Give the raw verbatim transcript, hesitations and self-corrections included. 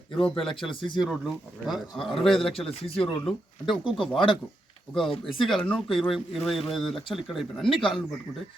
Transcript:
ఇరవై ముప్పై లక్షల సీసీ రోడ్లు, ఆ, అరవై ఐదు లక్షల సీసీ రోడ్లు. అంటే ఒక్కొక్క వాడకు ఒక ఎస్సీ కాలనీ ఒక ఇరవై ఇరవై ఇరవై ఐదు లక్షలు ఇక్కడ అయిపోయినాయి. అన్ని కాలనీలు పట్టుకుంటే.